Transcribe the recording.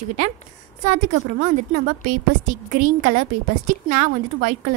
வச்சுக்கிட்டேன். ஸோ அதுக்கப்புறமா வந்துட்டு நம்ம paper stick, green colour paper stick, நான் வந்துட்டு ஒயிட் கலர்.